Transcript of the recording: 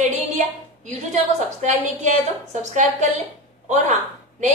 Study India YouTube channel को subscribe नहीं किया है तो सब्सक्राइब कर ले और हाँ, नए।